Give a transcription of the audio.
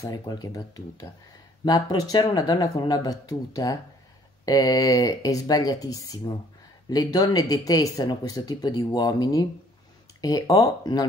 Fare qualche battuta, ma approcciare una donna con una battuta è sbagliatissimo. Le donne detestano questo tipo di uomini e o non